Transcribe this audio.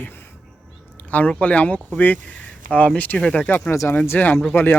আম্রপালি আমও খুবই মিষ্টি হয়ে থাকে। আপনারা জানেন যে আম্রপালি।